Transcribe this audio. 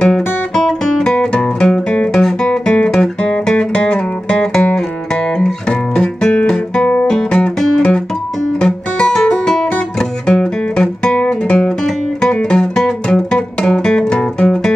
(no speech)